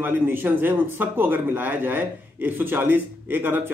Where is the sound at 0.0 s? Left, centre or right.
Right.